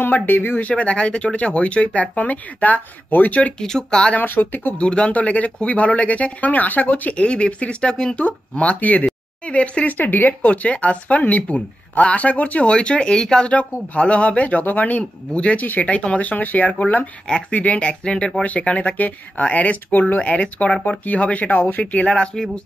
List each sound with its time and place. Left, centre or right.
0.0 s speech: left
0.6 s speech: left
3.5 s speech: centre
4.0 s speech: left
4.3 s speech: left
4.7 s speech: left
9.9 s speech: left
20.2 s speech: left
22.0 s speech: centre